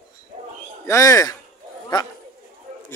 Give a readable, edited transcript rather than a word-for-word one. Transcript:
E aí? Tá.